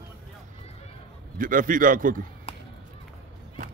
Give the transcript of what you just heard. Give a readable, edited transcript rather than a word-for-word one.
Get that feet down quicker.